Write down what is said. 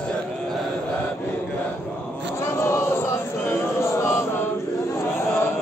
Sən Azərbaycan.